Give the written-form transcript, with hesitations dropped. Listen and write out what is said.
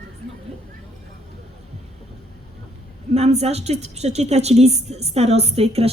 Mam zaszczyt przeczytać list starosty.